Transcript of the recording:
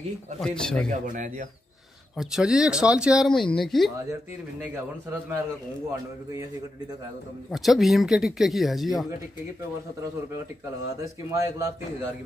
और 3 महीने क्या बनाया दिया। अच्छा जी, 1 साल 4 महीने की। हाँ यार, 3 महीने क्या बन शरद महल का कहूँ गुआंड में भी कहीं ऐसी कटड़ी दिखाएगा तुम। अच्छा, भीम के टिक्के की है जी। भीम के टिक्के की पेपर 1700 रुपए का टिक्का लगा था। इसकी माँ 1,30,000 की।